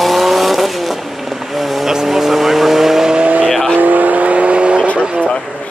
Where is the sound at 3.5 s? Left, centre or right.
Centre.